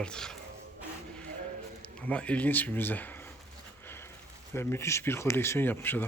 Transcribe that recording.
Artık. Ama ilginç bir müze. Ve müthiş bir koleksiyon yapmış adam.